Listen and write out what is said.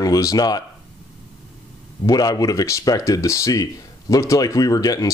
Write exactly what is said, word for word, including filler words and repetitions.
Was not what I would have expected to see. Looked like we were getting